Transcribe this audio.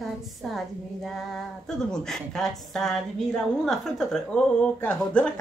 Catiçá de mirar, todo mundo. Catiçá de mirar, um na frente, outra. Oh, rodando a